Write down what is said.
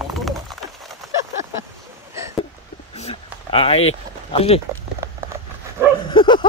はい。